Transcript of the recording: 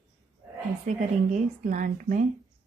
ऐसे करेंगे स्लांट में।